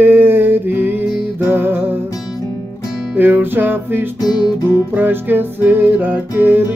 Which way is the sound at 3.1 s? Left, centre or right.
Right.